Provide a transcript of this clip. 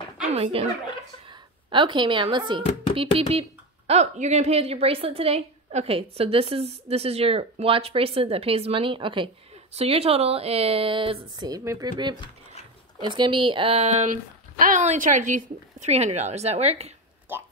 Oh my goodness. Okay, ma'am, let's see. Beep, beep, beep. Oh, you're going to pay with your bracelet today? Okay, so this is your watch bracelet that pays money. Okay, so your total is, let's see, beep, beep, beep. It's going to be, I only charge you $300. Does that work? Yeah.